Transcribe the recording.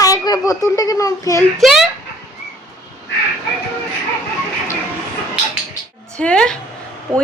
করে বোতলটা কেন ফেলছে?